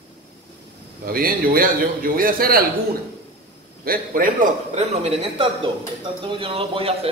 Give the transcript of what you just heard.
Está bien, yo voy a hacer algunas. ¿Ves? Por ejemplo, miren estas dos. Estas dos yo no las voy a hacer.